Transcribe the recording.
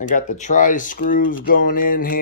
I got the Triscrews going in